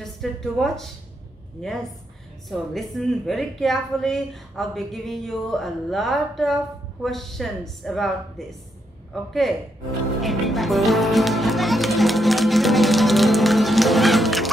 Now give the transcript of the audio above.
Interested to watch? Yes. So listen very carefully. I'll be giving you a lot of questions about this. Okay.